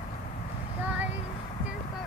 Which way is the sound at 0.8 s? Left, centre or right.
Centre.